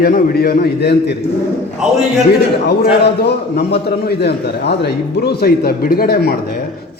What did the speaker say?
ಏನೋ ವಿಡಿಯೋನೋ ಇದೆ ಅಂತೀರಿ. ಅವ್ರು ಈಗ ಹೇಳ್ತಾರೆ. ಅವ್ರು ಹೇಳೋದು ನಮ್ಮ ಹತ್ರನೂ ಇದೆ ಅಂತಾರೆ. ಆದರೆ ಇಬ್ಬರೂ ಸಹಿತ ಬಿಡುಗಡೆ ಮಾಡದೆ.